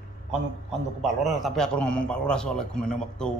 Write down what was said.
Kon tuku Pak Lurah, tapi aku ngomong Pak Lurah soal gungane wektu.